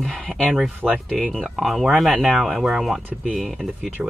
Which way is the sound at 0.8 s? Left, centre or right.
Right.